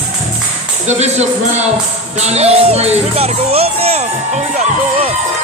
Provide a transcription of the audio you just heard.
The Bishop Brown, Donnell Gray. We gotta go up now. Oh, we gotta go up.